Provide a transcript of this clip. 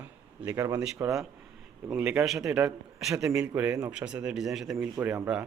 Lacquer varnish করা এবং লেকারের সাথে এটার সাথে মিল করে, নকশার সাথে ডিজাইনের সাথে মিল করে আমরা।